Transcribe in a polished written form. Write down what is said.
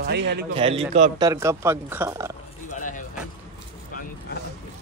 Helicopter का पंखा। बड़ा है भाई।